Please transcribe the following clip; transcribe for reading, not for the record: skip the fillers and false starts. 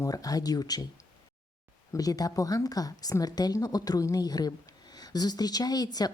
Гадючий. Бліда поганка – смертельно отруйний гриб. Зустрічається.